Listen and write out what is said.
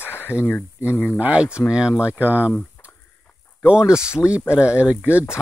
In your nights, man, like going to sleep at a good